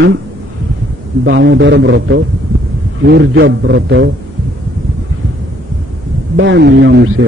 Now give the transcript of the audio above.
দামোদর ব্রত, ঊর্জব্রত বা নিয়ম সে।